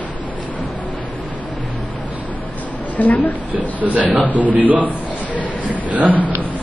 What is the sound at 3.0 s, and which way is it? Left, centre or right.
Speech, left.